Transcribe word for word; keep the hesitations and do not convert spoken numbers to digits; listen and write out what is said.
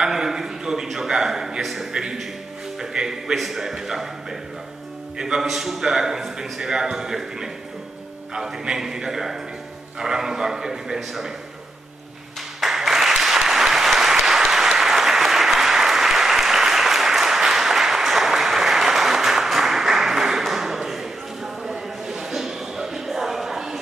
Hanno il diritto di giocare, di essere felici, perché questa è l'età più bella e va vissuta con spensierato divertimento, altrimenti da grandi avranno qualche ripensamento.